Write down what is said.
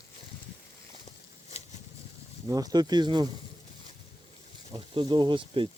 Ну а хто пізно, а хто довго спить,